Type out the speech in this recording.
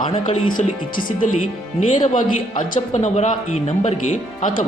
ಹಣ ಕಳುಹಿಸಲು ಇಚ್ಛಿಸಿದ್ದಲ್ಲಿ ನೇರವಾಗಿ ಅಜ್ಜಪ್ಪನವರ ಈ ನಂಬರ್ಗೆ ಅಥವಾ.